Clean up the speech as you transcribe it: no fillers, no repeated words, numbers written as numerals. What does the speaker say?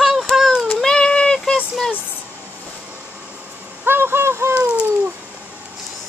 Ho ho! Merry Christmas! Ho ho ho!